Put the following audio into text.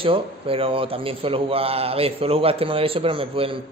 Pero también suelo jugar, a ver, suelo jugar extremo derecho, pero me pueden